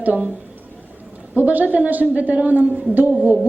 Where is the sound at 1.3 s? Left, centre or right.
Right.